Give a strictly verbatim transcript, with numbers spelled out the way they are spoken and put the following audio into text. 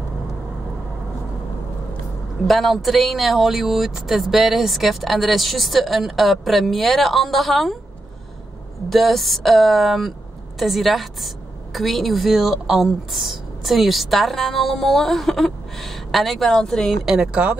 Ik ben aan het trainen in Hollywood. Het is bijna geskift en er is juist een uh, première aan de gang. Dus um, het is hier echt, ik weet niet hoeveel aan het... Het zijn hier sterren en allemaal. En ik ben aan het trainen in een K.